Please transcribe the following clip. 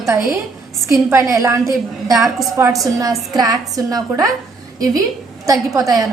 Skin పైన ఎలాంటి dark spots ఉన్నా, క్రాక్స్ ఉన్నా కూడా ఇవి తగ్గిపోతాయి.